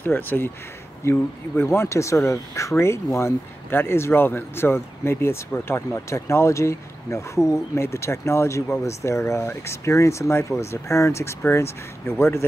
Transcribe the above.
Through it. So we want to sort of create one that is relevant. So maybe we're talking about technology, you know, who made the technology, what was their experience in life, what was their parents' experience, you know, where did